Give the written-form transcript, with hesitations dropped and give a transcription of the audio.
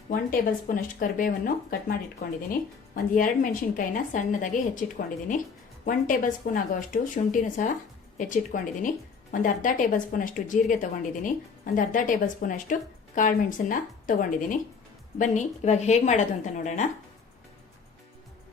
1 table ಸ್ಪೂನಷ್ಟು ಕರಿಬೇವನ್ನು cut ಮಾಡಿ ಇಟ್ಕೊಂಡಿದ್ದೀನಿ. ಒಂದು 2 ಮೆಣಸಿನ್ಕಾಯಿನ ಸಣ್ಣದಾಗಿ ಹೆಚ್ಚಿಟ್ಕೊಂಡಿದ್ದೀನಿ. 1 ಟೇಬಲ್ ಸ್ಪೂನ್ ಆಗುವಷ್ಟು ಶುಂಠಿನೂ ಸಹ ಹೆಚ್ಚಿಟ್ಕೊಂಡಿದ್ದೀನಿ. ಒಂದು ಅರ್ಧ ಟೇಬಲ್ ಸ್ಪೂನಷ್ಟು ಜೀರಿಗೆ ತೊಗೊಂಡಿದ್ದೀನಿ. ಒಂದು ಅರ್ಧ ಟೇಬಲ್ ಸ್ಪೂನಷ್ಟು ಕಾಳು ಮೆಣಸನ್ನು ತೊಗೊಂಡಿದ್ದೀನಿ. ಬನ್ನಿ, ಇವಾಗ ಹೇಗೆ ಮಾಡೋದು ಅಂತ ನೋಡೋಣ.